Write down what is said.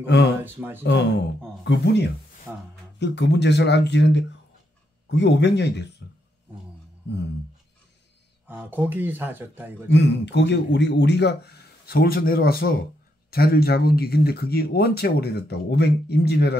말씀하시죠? 그분이야. 그분 제사를 아주 지내는데 그게 500년이 됐어. 아, 거기 사셨다 이거죠. 거기 우리가 서울서 내려와서 자리를 잡은 게 근데 그게 원체 오래됐다고. 500 임진왜란.